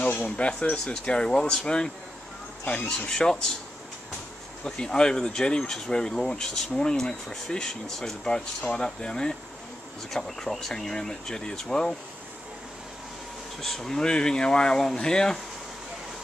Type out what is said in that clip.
Melville and Bathurst. There's Gary Wotherspoon taking some shots. Looking over the jetty, which is where we launched this morning and went for a fish. You can see the boat's tied up down there. There's a couple of crocs hanging around that jetty as well. Just moving our way along here.